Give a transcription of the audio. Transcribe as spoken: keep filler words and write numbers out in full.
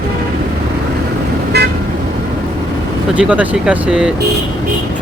তো যে কথা সে কাজ, সে।